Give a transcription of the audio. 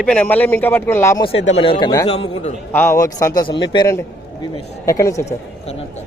అయిపోయినా మళ్ళీ ఇంకా పట్టుకుని లాభం వస్తే ఇద్దామని ఎవరికన్నా. అమ్ముకుంటాడు. ఓకే, సంతోషం. మీ పేరండి? ఎక్కడి నుంచి వచ్చారు? కర్ణాటక.